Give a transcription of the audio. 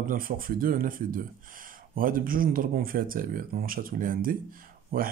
ضربنا الفوق في deux، هنا في deux، وهادو بجوج نضربهم فيها التعبير. Donc واش غتولي عندي؟